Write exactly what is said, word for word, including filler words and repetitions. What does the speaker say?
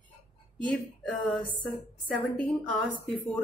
ये seventeen hours before.